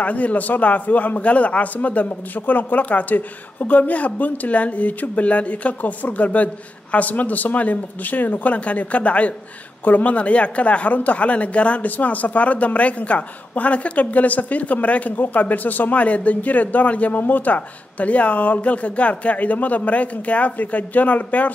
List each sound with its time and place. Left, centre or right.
0.0 s a man's voice: left